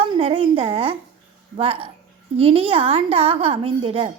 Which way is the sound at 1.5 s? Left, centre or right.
Right.